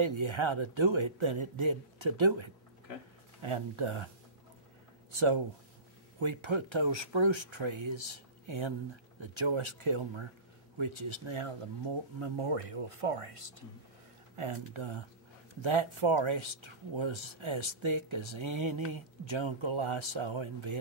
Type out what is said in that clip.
You how to do it than it did to do it. Okay. And so we put those spruce trees in the Joyce Kilmer, which is now the Memorial Forest. Mm-hmm. And that forest was as thick as any jungle I saw in Vietnam.